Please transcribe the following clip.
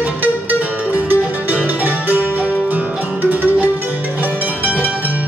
(no speech)